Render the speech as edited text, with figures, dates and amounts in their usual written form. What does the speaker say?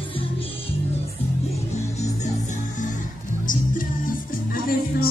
Atenção.